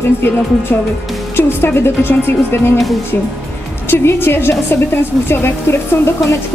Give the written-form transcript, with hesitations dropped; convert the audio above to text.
Jednopłciowych, czy ustawy dotyczącej uzgadniania płci? Czy wiecie, że osoby transpłciowe, które chcą dokonać